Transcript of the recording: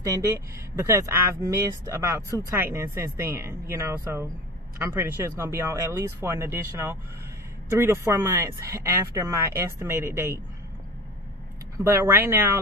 Extended because I've missed about 2 tightenings since then, you know, so I'm pretty sure it's gonna be on at least for an additional 3 to 4 months after my estimated date. But right now,